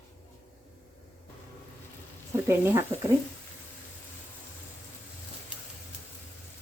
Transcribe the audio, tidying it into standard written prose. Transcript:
ಸ್ವಲ್ಪ ಎಣ್ಣೆ ಹಾಕ್ಬೇಕ್ರಿ.